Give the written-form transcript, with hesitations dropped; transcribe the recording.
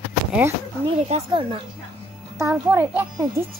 হ্যাঁ, নিজে কাজ কর না, তারপরে একটা দিচ্ছি।